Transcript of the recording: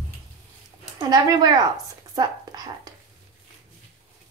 And everywhere else except the head.